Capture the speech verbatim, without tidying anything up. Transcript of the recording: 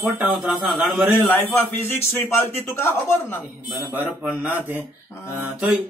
पडटा हांव त्रासान जाण मरे. लायफा फिजिक्स खंय पावली ती तुका खबर ना. बरें बरें पण ना तें चोय.